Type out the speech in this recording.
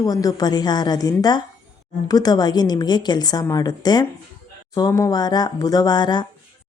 ಒಂದು ಪರಿಹಾರದಿಂದ ಅದ್ಭುತವಾಗಿ ನಿಮಗೆ ಕೆಲಸ ಮಾಡುತ್ತೆ. ಸೋಮವಾರ, ಬುಧವಾರ.